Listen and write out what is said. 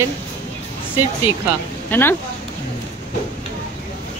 सिर्फ तीखा है ना?